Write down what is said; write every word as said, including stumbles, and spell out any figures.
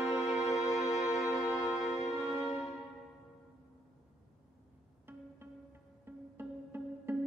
(no speech)